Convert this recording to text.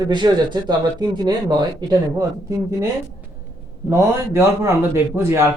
বেশি হয়ে যাচ্ছে, তো আমরা 3 3 9 এটা নেবো। অর্থাৎ 3 3 9 দেওয়ার পর আমরা দেখবো যে আর।